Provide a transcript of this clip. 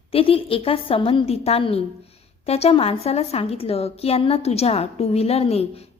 तेथील एका संबंधितांनी त्याच्या माणसाला सांगितलं की यांना तुझ्या टू व्हीलरने.